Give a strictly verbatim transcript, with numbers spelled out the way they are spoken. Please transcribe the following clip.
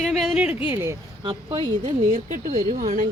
വേദന എടുക്കുകയില്ലേ? അപ്പോൾ ഇത് നീർക്കെട്ട് വരുവാണെങ്കിൽ.